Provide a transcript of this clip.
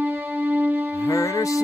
Heard her.